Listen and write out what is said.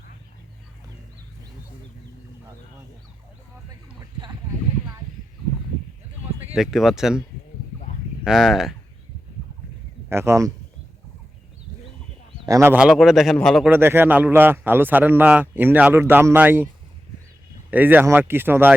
দেখতে পাচ্ছেন। হ্যাঁ, এখন এনা ভালো করে দেখেন, ভালো করে দেখেন আলুলা, আলু ছাড়েন না, এমনি আলুর দাম নাই। এই যে আমার কৃষ্ণদা।